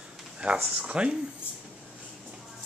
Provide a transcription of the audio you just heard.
The house is clean.